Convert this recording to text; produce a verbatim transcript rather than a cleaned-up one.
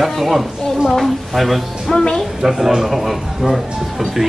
That's the one. Hey, Mom. Hi, Buzz. Mommy. That's the one. The hot one. Right. From two.